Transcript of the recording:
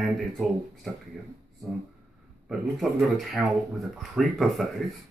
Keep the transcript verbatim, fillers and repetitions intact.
And it's all stuck together. So, but it looks like we've got a towel with a creeper face.